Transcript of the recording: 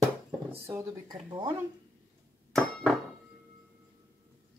Sodu bikarbonu.